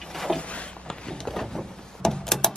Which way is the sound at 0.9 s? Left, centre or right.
Left.